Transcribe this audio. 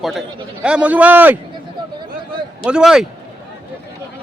কটা? হ্যাঁ মজু ভাই, মজু ভাই।